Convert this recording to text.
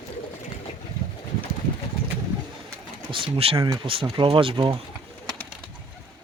Po prostu musiałem je postemplować, bo